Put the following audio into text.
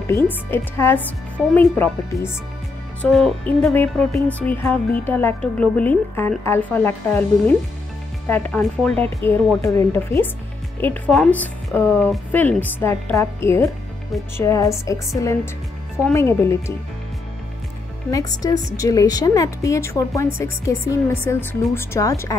Proteins, it has foaming properties. So in the whey proteins we have beta-lactoglobulin and alpha-lactalbumin that unfold at air-water interface. It forms films that trap air, which has excellent foaming ability. Next is gelation. At pH 4.6, casein micelles lose charge.